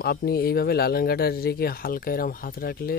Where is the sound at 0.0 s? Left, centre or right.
Left.